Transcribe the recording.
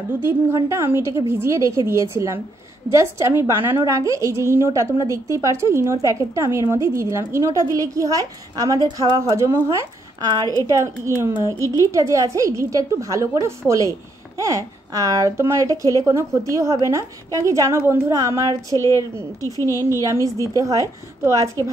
2-3 ঘন্টা আমি এটাকে ভিজিয়ে রেখে দিয়েছিলাম। জাস্ট আমি বানানোর আগে এই যে ইনোটা তোমরা দেখতেই পারছো, ইনোর প্যাকেটটা আমি এর মধ্যে দিয়ে দিলাম। ইনোটা দিলে কি হয়, আমাদের খাওয়া হজমও হয়, আর এটা ইডলিটা যে আছে ইডলিটা একটু ভালো করে ফোলে। হ্যাঁ, আর তোমার এটা খেলে কোনো ক্ষতিও হবে না। কেন কি জানো বন্ধুরা, আমার ছেলের টিফিনে নিরামিষ দিতে হয়, তো আজকে।